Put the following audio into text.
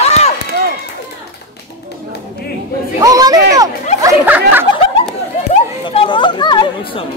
Oh, ano to?